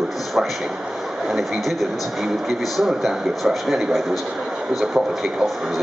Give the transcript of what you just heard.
Thrashing, and if he didn't, he would give his son a damn good thrashing. Anyway, there was a proper kick-off. There was